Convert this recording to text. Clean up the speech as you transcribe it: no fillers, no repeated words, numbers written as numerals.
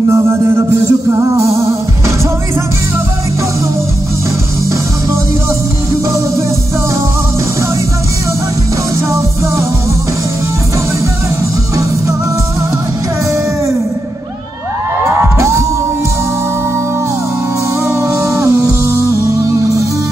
너가 대답해줄까? 더 이상 잃어버릴 것도 한 번 잃었으니 그걸로 됐어. 더 이상 일어설 필요조차 없어. 내 손을 잡을 수 없어. Yeah.